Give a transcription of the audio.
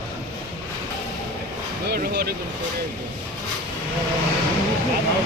150 રૂપિયાનું આવી ગયો.